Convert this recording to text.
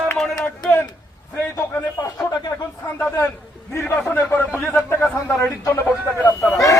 মনে রাখবেন, যে দোকানে 500 টাকা এখন চান্দা দেন, নির্বাচনের পরে 2000 টাকা চান্দা রেডির জন্য বসে থাকেন আপনারা।